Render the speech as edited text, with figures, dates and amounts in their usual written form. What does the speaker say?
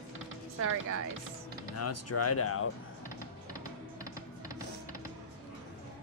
Sorry, guys. Now it's dried out.